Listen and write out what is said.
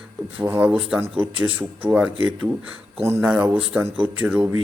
অবস্থান করছে শুক্র আর কেতু, কন্যায় অবস্থান করছে রবি।